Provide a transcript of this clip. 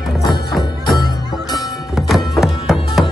(no speech)